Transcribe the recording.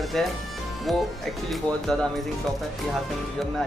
करते हैं। वो एक्चुअली बहुत ज़्यादा अमेजिंग शॉप है। यहाँ से जब मैं।